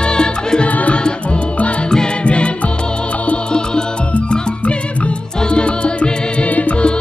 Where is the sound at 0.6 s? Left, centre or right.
Left.